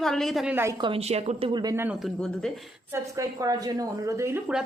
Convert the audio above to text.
ভালো লেগে থাকলে like, comment, share করতে ভুলবেন না। নতুন বন্ধুদের সাবস্ক্রাইব করার জন্য অনুরোধ রইল। পুরা।